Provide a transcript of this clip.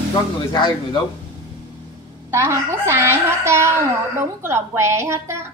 Có người sai người đúng. Tao không có sai hết á, đúng có lòng què hết á.